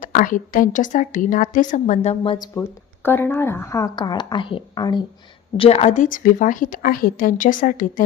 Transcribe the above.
आहेत त्यांच्यासाठी नातेसंबंध मजबूत करणारा हा काळ आहे आणि जे आधीच विवाहित आहेत त्यांच्यासाठी.